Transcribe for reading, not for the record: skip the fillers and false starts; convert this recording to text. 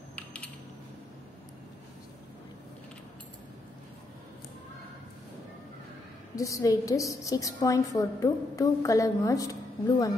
This weight is 6.42, two color merged, blue and